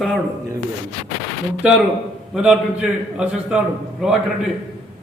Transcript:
ముక్తారు minority నుంచి ఆశిస్తాడు. ప్రభాకర్ రెడ్డి.